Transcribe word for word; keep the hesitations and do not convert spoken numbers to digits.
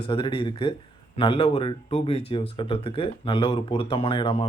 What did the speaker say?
சதுரடி இருக்குது. நல்ல ஒரு two BHK house கட்டுறதுக்கு நல்ல ஒரு பொருத்தமான இடமா.